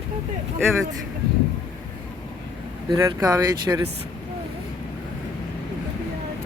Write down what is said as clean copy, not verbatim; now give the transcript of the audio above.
Evet. Birer kahve içeriz.